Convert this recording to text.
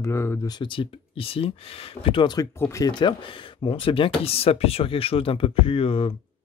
De ce type ici, plutôt un truc propriétaire. Bon, c'est bien qu'il s'appuie sur quelque chose d'un peu plus